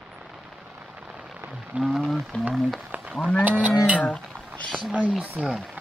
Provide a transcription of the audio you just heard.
Ah, noch nicht. Oh nee! Scheiße!